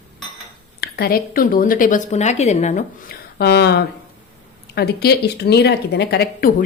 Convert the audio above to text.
Correct ಉಂಟು. 1 table spoon ಹಾಕಿದ್ದೇನೆ ನಾನು. ಅದಕ್ಕೆ ಇಷ್ಟು ನೀರು ಹಾಕಿದ್ದೇನೆ. ಕರೆಕ್ಟು ಹುಳಿ.